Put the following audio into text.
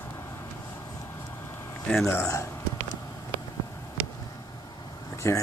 And I can't.